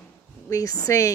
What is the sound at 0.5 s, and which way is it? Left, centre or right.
Speech, left.